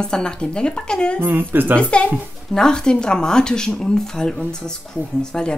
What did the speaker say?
Uns dann, nachdem der gebacken ist. Bis dann. Bis dann. Nach dem dramatischen Unfall unseres Kuchens, weil der